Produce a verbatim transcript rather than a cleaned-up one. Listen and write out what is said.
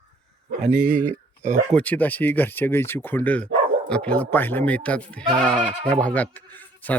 आणि अ, क्वचित अशी घरच्या गाईची खोंड आपल्याला पाहायला मिळतात ह्या ह्या भागात.